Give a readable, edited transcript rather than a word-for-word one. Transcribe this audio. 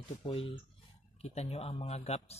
Ito po ay kita nyo ang mga gaps.